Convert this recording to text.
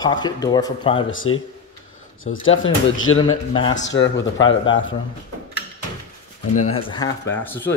Pocket door for privacy. So it's definitely a legitimate master with a private bathroom. And then it has a half bath. So it's really